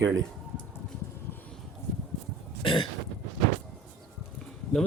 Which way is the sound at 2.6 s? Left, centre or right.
Left.